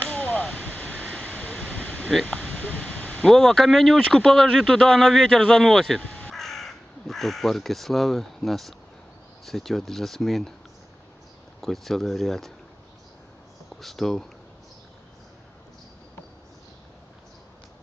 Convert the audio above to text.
Вова, каменючку положи туда, она ветер заносит. Это в парке Славы у нас цветет жасмин. Такой целый ряд кустов.